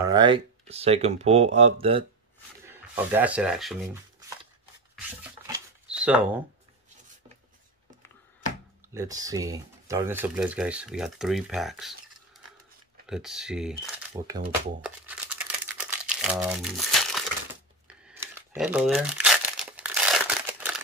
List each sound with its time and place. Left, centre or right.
0.0 s speech: centre
2.7 s speech: centre
4.9 s rub: centre
8.9 s speech: centre
13.0 s speech: centre
15.9 s crumpling: centre